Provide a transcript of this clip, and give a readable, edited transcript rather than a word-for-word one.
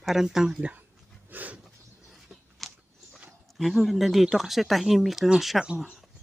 Parang tanga lang. Ayan, ang ganda dito kasi tahimik lang siya, oh.